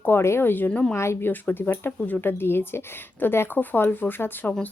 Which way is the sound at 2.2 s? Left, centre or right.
Left.